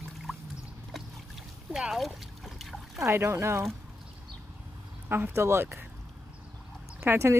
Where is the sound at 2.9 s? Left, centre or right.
Right.